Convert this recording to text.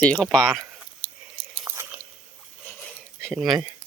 ตีเข้าป่า เห็นไหม